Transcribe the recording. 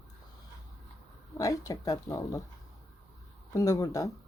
Ay, çok tatlı oldu. Bunu da buradan.